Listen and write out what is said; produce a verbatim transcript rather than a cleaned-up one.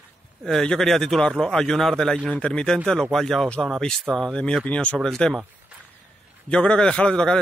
Eh, yo quería titularlo Ayunar del ayuno intermitente, lo cual ya os da una vista de mi opinión sobre el tema. Yo creo que dejar de tocar